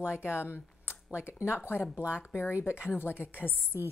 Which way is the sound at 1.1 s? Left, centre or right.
Left.